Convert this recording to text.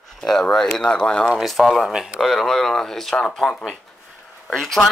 Yeah, right. He's not going home. He's following me. Look at him, look at him. He's trying to punk me. Are you trying